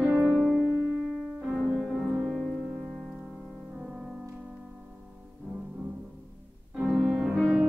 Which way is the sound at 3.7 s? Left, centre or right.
Centre.